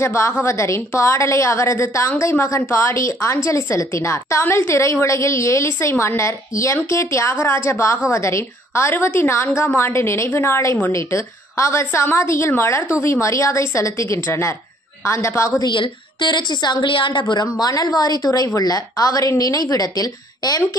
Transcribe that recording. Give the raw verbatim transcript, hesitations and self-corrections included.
பாகவதரின் பாடலை அவரது தங்கை மகன் பாடி அஞ்சலி செலுத்தினார். தமிழ் திரையுலகில் ஏலிசை மன்னர் எம் கே தியாகராஜ பாகவதரின் அறுபத்தி நான்காம் ஆண்டு நினைவு நாளை முன்னிட்டு அவர் சமாதியில் மலர் தூவி மரியாதை செலுத்துகின்றனர். அந்த பகுதியில் திருச்சி சங்கிலியாண்டபுரம் மணல்வாரித்துறை உள்ள அவரின் நினைவிடத்தில் எம்.